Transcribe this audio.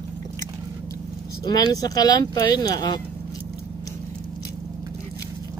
Umano sa kalampay na.